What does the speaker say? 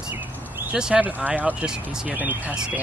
Just have an eye out just in case you have any pest damage.